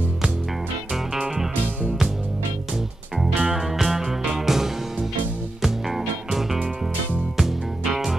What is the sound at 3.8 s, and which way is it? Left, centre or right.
Music, centre.